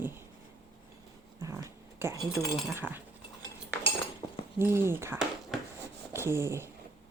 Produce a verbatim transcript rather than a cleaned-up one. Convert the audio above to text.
นะคะแกะให้ดูนะคะ นี่ค่ะ โอเค